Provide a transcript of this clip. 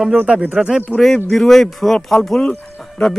सम्झौताभित्र चाहिँ पुरै बिरुवै फलफुल र।